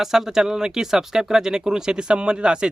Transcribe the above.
असाल तर चॅनल नक्की सबस्क्राईब करा, जेणेकरून शेती संबंधित असे.